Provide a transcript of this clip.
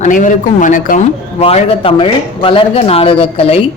அனைவருக்கும் வணக்கம். வாழ்க தமிழ், வளர்க நாடகக்கலை.